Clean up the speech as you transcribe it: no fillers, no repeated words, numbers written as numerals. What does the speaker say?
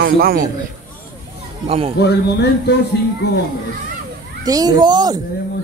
Vamos. Vamos. Por el momento, 5 hombres. ¡Tengo!